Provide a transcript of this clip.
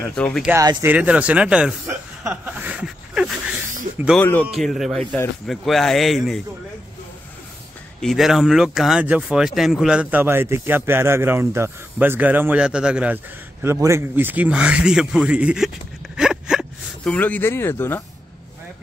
तो अभी क्या आज तेरे तरफ से ना टर्फ, दो लोग खेल रहे भाई टर्फ में, कोई आया ही नहीं। इधर हम लोग कहाँ जब फर्स्ट टाइम खुला था तब आए थे, क्या प्यारा ग्राउंड था, बस गर्म हो जाता था ग्रास, मतलब पूरे इसकी मार दी है पूरी। तुम लोग इधर ही रहते हो ना?